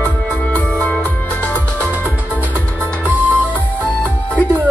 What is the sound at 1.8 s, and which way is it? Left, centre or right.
Music, right.